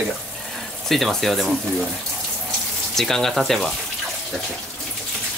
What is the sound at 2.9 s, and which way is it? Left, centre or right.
Speech, centre.